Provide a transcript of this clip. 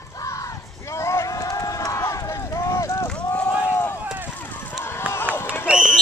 We all right?